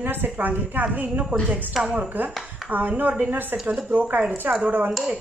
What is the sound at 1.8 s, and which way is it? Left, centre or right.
Speech, centre.